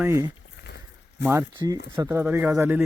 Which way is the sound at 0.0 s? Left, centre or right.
Centre.